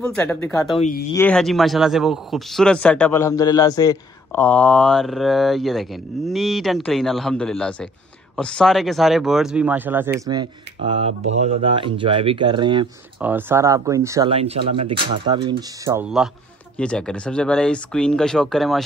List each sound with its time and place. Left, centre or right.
0.1 s speech: centre
0.7 s speech: left
1.1 s a man's voice: centre